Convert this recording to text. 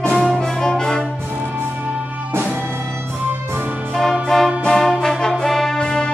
(no speech)